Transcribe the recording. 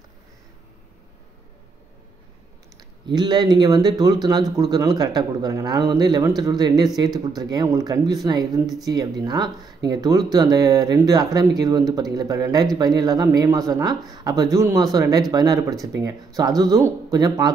இல்லை நீங்கள் வந்து 12th கொடுக்குறனாலும் கரெக்டாக கொடுக்குறாங்க. நான் வந்து 11th 12th ரெண்டையும் சேர்த்து கொடுத்துருக்கேன். உங்களுக்கு கன்ஃபியூஷனாக இருந்துச்சு அப்படின்னா நீங்கள் 12th அந்த ரெண்டு அகடமிக் இயர் வந்து பார்த்தீங்களா, இப்போ 2017 தான் மே மாதம்னா அப்போ ஜூன் மாதம் 2016 படிச்சிருப்பீங்க. ஸோ அதுவும் கொஞ்சம் பார்த்து.